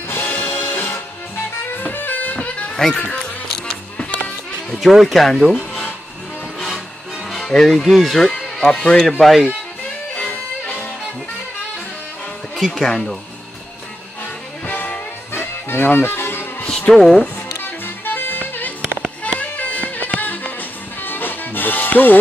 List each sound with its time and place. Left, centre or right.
0.1 s music: left
2.7 s children playing: centre
3.1 s music: centre
4.7 s speech: centre
7.2 s music: centre
7.8 s speech: centre
9.2 s speech: centre
10.1 s music: left
12.5 s speech: centre
14.7 s music: left
16.9 s speech: centre
17.6 s music: left